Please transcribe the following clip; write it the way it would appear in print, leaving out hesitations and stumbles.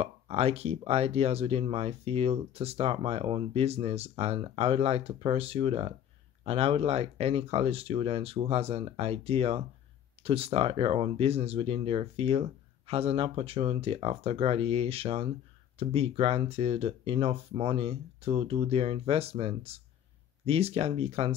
I keep ideas within my field to start my own business, and I would like to pursue that. And I would like any college students who has an idea to start their own business within their field has an opportunity after graduation to be granted enough money to do their investments. These can be